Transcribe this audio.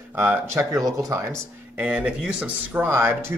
Check your local times. And if you subscribe to